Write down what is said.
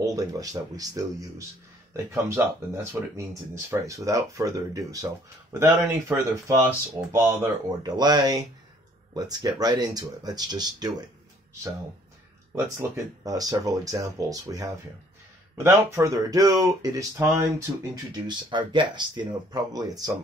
Old English that we still use that comes up, and that's what it means in this phrase, without further ado. So without any further fuss or bother or delay, let's get right into it. Let's just do it. So let's look at several examples we have here. Without further ado, it is time to introduce our guest. You know, probably at some